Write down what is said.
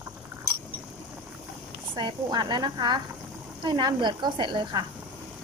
ใส่ปูอัดแล้วนะคะ ให้น้ำเดือดก็เสร็จเลยค่ะ